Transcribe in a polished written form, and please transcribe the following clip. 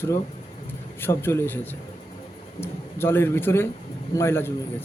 সব চলে এসেছে, জলের ভিতরে ময়লা জমে গেছে।